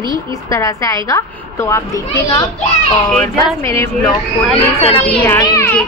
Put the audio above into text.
इस तरह से आएगा, तो आप देखिएगा। और बस मेरे ब्लॉग को ढेर सारा प्यार दीजिएगा।